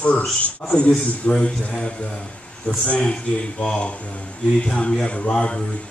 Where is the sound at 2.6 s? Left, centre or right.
Left.